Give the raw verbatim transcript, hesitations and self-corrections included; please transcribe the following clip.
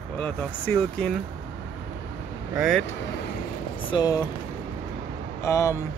A lot of silking, right? So um.